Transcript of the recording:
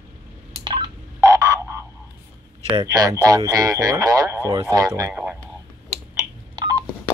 Check 1, 2, 3, 4, 4, 3, 2, 1.